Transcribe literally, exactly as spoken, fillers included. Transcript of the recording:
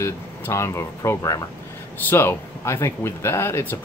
Time of a programmer. So I think with that, it's a